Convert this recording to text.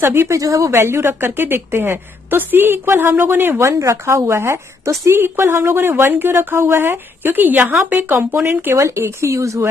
सभी पे जो है वो वैल्यू रख करके देखते हैं। तो C equal हम लोगों ने 1 रखा हुआ है। तो C equal हम लोगों ने 1 क्यों रखा हुआ है? क्योंकि यहाँ पे कंपोनेंट केवल एक ही यूज हुआ।